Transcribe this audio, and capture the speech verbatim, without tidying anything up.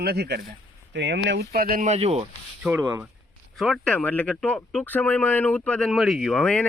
નથી કરતા. તો એમને ઉત્પાદનમાં જુઓ, છોડવામાં શોર્ટ ટાઈમ એટલે કે ટૂંક સમયમાં એનું ઉત્પાદન મળી ગયું. હવે એને.